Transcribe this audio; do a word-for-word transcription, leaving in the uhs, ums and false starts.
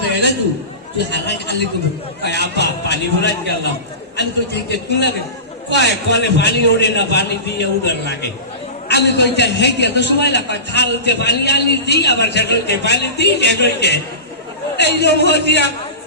এরা তুই তুই হারাই খালি কবি। কয়, আব্বা, পানি ভরাই গেলাম। আমি কই, থেকে কি লাগে? কয়, কলে পানি ওড়ে না, পানি দিয়ে উড়ার লাগে। আমি কই, হে কি এত সময় লাগে? কয়, থাল দিয়ে পানি আনি দিই, আবার সেটা পানি দিই, শেষ হয়ে। এইরকম হতিয়া।